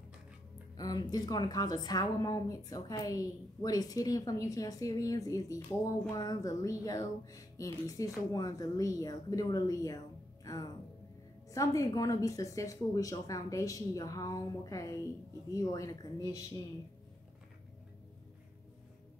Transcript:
This is going to cause a tower moment, okay? What is hidden from you Cancerians is the 4 of Wands, the Leo, and the 6 of Wands, the Leo. Could be doing with a Leo. Something is going to be successful with your foundation, your home, okay? If you are in a connection.